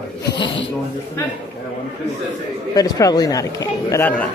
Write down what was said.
But it's probably not a king, but I don't know.